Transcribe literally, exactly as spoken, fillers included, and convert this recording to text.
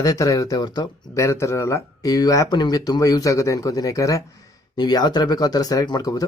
ಅದೇ ಥರ ಇರುತ್ತೆ ಹೊರತು ಬೇರೆ ಥರ ಇರಲ್ಲ. ಈ ಆ್ಯಪ್ ನಿಮಗೆ ತುಂಬ ಯೂಸ್ ಆಗುತ್ತೆ ಅನ್ಕೊಂತೀನಿ. ಯಾಕಂದರೆ ನೀವು ಯಾವ ಥರ ಬೇಕೋ ಆ ಥರ ಸೆಲೆಕ್ಟ್ ಮಾಡ್ಕೋಬೋದು.